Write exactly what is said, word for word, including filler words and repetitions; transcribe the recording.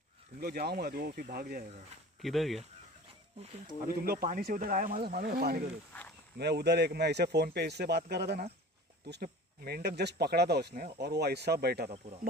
तुम लोग जाओ मत, वो फिर भाग जाएगा। किधर गया? अभी तुम लोग पानी से उधर आए, मालूम मालूम है पानी के उधर। मैं उधर एक मैं ऐसे फोन पे इससे बात कर रहा था ना, तो उसने मेंढक जस्ट पकड़ा था उसने और वो ऐसा बैठा था पूरा।